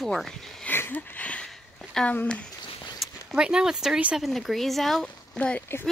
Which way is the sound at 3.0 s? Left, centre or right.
Centre.